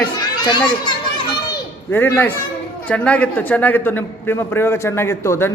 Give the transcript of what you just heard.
ಚೆನ್ನಾಗಿ, very nice. ಚೆನ್ನಾಗಿತ್ತು, ಚೆನ್ನಾಗಿತ್ತು. ನಿಮ್ಮ ಪ್ರಯೋಗ ಚೆನ್ನಾಗಿತ್ತು. ಧನ್ಯ.